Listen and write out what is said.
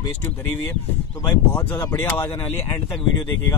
Base tube धरी हुई है। तो भाई बहुत ज़्यादा बढ़िया आवाज़ आने वाली है, एंड तक वीडियो देखिएगा।